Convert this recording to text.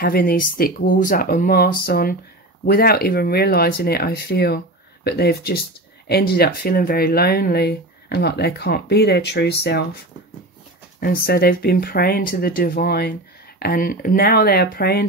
Having these thick walls up and masks on without even realizing it, I feel. But they've just ended up feeling very lonely and like they can't be their true self. And so they've been praying to the divine, and now they are praying.